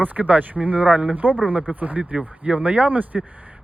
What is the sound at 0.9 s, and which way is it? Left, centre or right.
Speech, right.